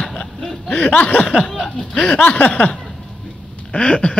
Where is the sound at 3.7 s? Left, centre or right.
Left.